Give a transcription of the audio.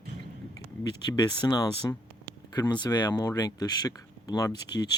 Bitki besin alsın. Kırmızı veya mor renkli ışık. Bunlar bitki için.